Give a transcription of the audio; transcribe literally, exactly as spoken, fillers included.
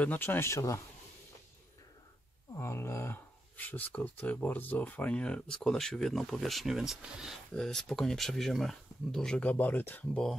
Jedna część, ale, ale wszystko tutaj bardzo fajnie składa się w jedną powierzchnię, więc spokojnie przewieziemy duży gabaryt, bo